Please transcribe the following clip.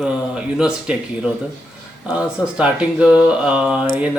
University ಆಕಿ ಇರೋದು. So starting ಏನು.